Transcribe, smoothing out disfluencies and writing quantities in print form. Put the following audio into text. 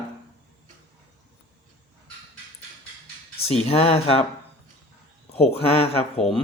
45ครับ65ครับผม